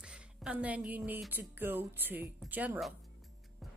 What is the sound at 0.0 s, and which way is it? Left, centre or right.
Speech, centre.